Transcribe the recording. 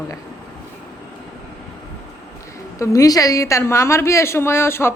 তো মিশারি তার মামার বিয়ের সময়ও সব।